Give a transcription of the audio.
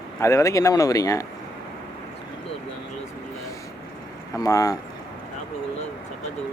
அதை வதக்கி என்ன பண்ண போகிறீங்க? ஸ்மெல்லு வருது, நல்ல ஸ்மெல்லு. ஆமாம். சாப்பிடக்குள்ள சக்காத்தி.